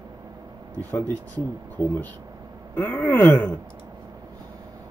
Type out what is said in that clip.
Die fand ich zu komisch.